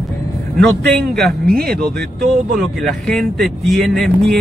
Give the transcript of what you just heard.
No tengas miedo de todo lo que la gente tiene miedo.